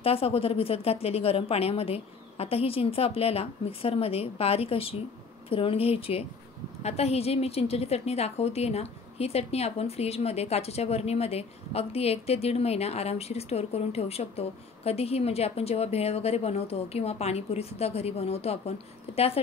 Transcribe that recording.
तास अगोदर भिजत घातलेली गरम पाण्यामध्ये. आता ही चिंच आपल्याला मिक्सरमध्ये बारीक अशी फिरवून घ्यायची आहे. आता ही जी मी चिंचेची चटणी दाखवते ना, ही चटणी आपण फ्रीजमध्ये काचेच्या बरणीमध्ये अगदी 1 ते 1.5 महिना आरामशीर स्टोअर करून ठेवू शकतो. कधीही म्हणजे आपण जेव्हा भेळ वगैरे बनवतो किंवा पाणीपुरीसुद्धा घरी बनवतो आपण, तर त्यासाठी.